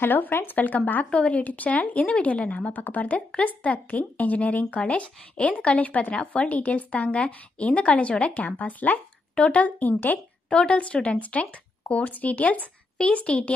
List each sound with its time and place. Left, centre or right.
0.0 s speech: left
10.5 s speech: centre